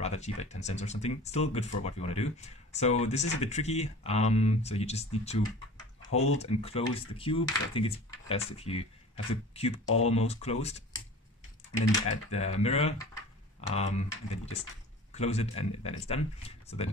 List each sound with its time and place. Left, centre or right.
0.0 s speech: centre
6.0 s speech: left
6.3 s speech: centre
12.1 s speech: centre